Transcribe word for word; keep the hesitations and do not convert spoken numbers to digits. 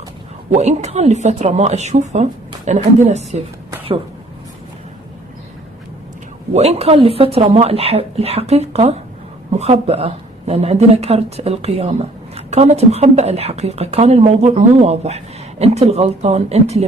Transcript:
وإن كان لفترة ما أشوفه، لأن عندنا السيف، شوف، وإن كان لفترة ما الحقيقة مخبأة، لأن عندنا كرت القيامة، كانت مخبأة الحقيقة، كان الموضوع مو واضح، أنت الغلطان، أنت اللي.